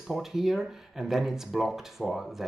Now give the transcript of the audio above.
Port here, and then it's blocked for